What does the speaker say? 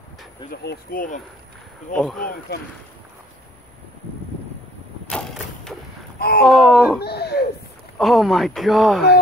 There's a whole school of them. There's a whole school of them coming. Oh! Oh my God.